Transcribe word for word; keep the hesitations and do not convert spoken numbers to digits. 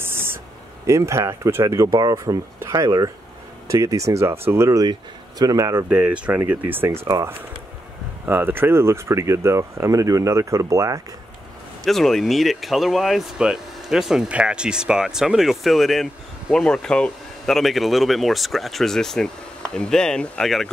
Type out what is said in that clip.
Impact, which I had to go borrow from Tyler to get these things off. So literally, it's been a matter of days trying to get these things off. Uh, the trailer looks pretty good though. I'm gonna do another coat of black. It doesn't really need it color-wise, but there's some patchy spots. So I'm gonna go fill it in, one more coat. That'll make it a little bit more scratch resistant. And then I gotta go.